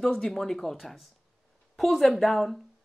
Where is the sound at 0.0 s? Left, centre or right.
Centre.